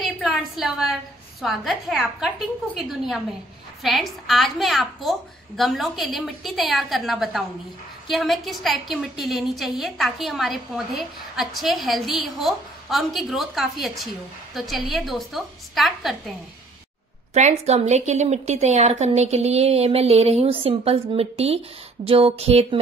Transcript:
Plants lover, स्वागत है आपका टिंकू की दुनिया में। फ्रेंड्स, आज मैं आपको गमलों के लिए मिट्टी तैयार करना बताऊंगी कि हमें किस टाइप की मिट्टी लेनी चाहिए ताकि हमारे पौधे अच्छे हेल्दी हो और उनकी ग्रोथ काफ़ी अच्छी हो। तो चलिए दोस्तों, स्टार्ट करते हैं। फ्रेंड्स, गमले के लिए मिट्टी तैयार करने के लिए ये मैं ले रही हूँ सिंपल मिट्टी जो खेत में।